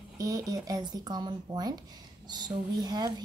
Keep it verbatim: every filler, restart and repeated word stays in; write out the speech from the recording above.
A as the common point. So we have